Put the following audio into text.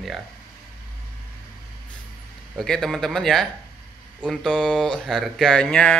Ya. Oke teman-teman ya, untuk harganya